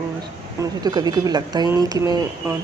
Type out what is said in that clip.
मुझे तो कभी कभी लगता ही नहीं कि मैं।